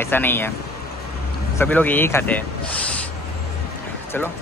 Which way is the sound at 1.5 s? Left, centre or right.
Centre.